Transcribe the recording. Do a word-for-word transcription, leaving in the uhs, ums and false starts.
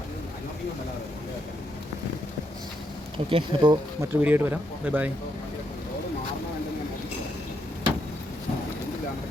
Okay, അപ്പോൾ മറ്റൊരു video ആയിട്ട് വരാം. Bye bye.